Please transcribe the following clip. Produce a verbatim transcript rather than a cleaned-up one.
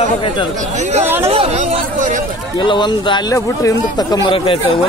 ಇಲ್ಲ, ಒಂದ್ ಅಲ್ಲೇ ಬಿಟ್ರೆ ಹಿಂದಕ್ಕೆ ತಕೊಂಬರಕೈತೆ.